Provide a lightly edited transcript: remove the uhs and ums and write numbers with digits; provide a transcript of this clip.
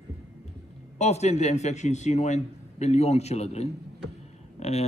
Often the infection seen when؟ بال young children.